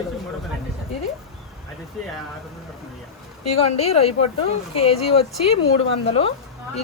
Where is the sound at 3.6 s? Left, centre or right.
Centre.